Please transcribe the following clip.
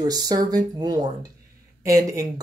Your servant warned, and in